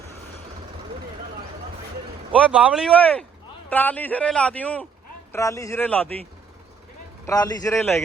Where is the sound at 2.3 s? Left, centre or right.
Centre.